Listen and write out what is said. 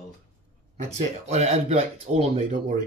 That's it. And I'd be like, it's all on me, don't worry.